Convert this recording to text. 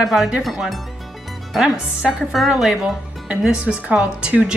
I bought a different one, but I'm a sucker for a label, and this was called 2J.